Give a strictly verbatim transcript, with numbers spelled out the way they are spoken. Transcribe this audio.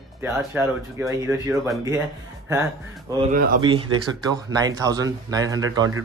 तैयार श्यार हो चुके हैं भाई, हीरो शीरो बन गए हैं हैं। और अभी देख सकते हो nine thousand nine hundred twenty.